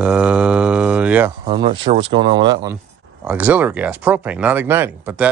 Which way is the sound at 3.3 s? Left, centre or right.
Centre.